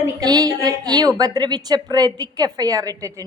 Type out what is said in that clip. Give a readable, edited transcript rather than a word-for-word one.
ഈ ഉപദ്രവിച്ച പ്രതിക്ക് FIR ഇട്ടിട്ടുണ്ട്.